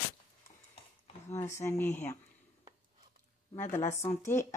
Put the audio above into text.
Atan ihi. Ma d la santé.